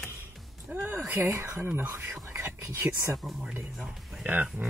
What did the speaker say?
Okay, I don't know. I feel like I could use several more days off. But Yeah.